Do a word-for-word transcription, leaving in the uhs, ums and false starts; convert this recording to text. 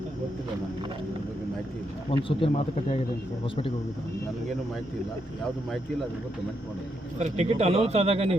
ಗೊತ್ತಿಲ್ಲ ನನಗೆ, ಅದ್ರ ಬಗ್ಗೆ ಮಾಹಿತಿ ಇಲ್ಲ. ಒಂದು ಸುತ್ತಿನ ಮಾತುಕತೆ ಆಗಿದೆ ಸರ್, ಹೊಸಪೇಟೆಗೆ ಹೋಗಿದ್ರು. ನನಗೇನು ಮಾಹಿತಿ ಇಲ್ಲ, ಯಾವುದು ಮಾಹಿತಿ ಇಲ್ಲ, ಅದ್ರ ಬಗ್ಗೆ ಕಮೆಂಟ್ ಮಾಡೋದು. Sir, ticket announce ಆದಾಗ ನೀವು.